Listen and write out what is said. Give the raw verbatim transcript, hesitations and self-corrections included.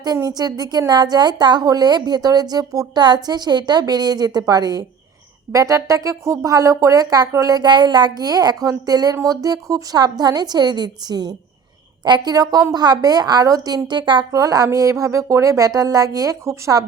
নিচের দিকে না যায়, তাহলে ভেতরে যে পুরটা আছে সেইটা বেরিয়ে যেতে পারে। ব্যাটারটাকে খুব ভালো করে কাঁকরোলের গায়ে লাগিয়ে এখন তেলের মধ্যে খুব সাবধানে ছেড়ে দিচ্ছি। একই রকমভাবে আরও তিনটে কাঁকরোল আমি এইভাবে করে ব্যাটার লাগিয়ে খুব সাবধানে।